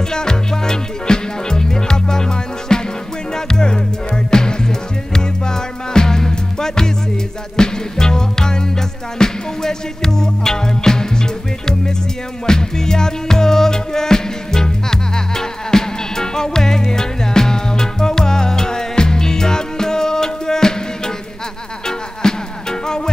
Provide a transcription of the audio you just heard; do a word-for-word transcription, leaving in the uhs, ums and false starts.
Up on the hill where me have a mansion. When a girl hear that, I say she leave her man. But this is a thing she don't understand. Where she do her man, she will do me same one. Me have no girl to get. Oh well now, oh why? Me have no girl to get. Oh.